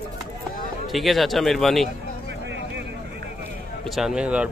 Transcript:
ठीक है चाचा, मेहरबानी। 95,000।